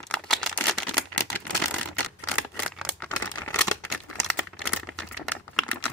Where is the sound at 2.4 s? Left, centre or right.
Centre.